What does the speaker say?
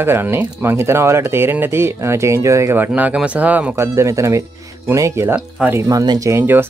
කරන්නේ. මං හිතනවා ඔයාලට තේරෙන්න ඇති චේන්ජ් ඕවර් එක වටිනාකම සහ මොකද්ද මෙතන වුනේ කියලා. හරි, මං දැන් චේන්ජ් ඕවර්ස්.